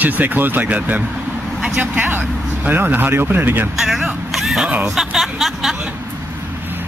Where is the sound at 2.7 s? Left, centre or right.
Right.